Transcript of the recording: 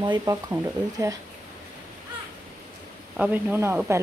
Muab ib pob khoom rau wb thiab. Ob peb hnub no wb pais.